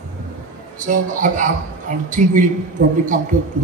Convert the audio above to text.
So I think we'll probably come to a close.